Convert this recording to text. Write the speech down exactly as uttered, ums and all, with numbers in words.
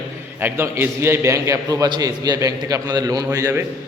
একদম SBI bank approve আছে, SBI bank থেকে আপনাদের লোন হয়ে যাবে।